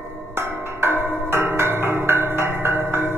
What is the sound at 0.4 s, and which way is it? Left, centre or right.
Tubular bells, right.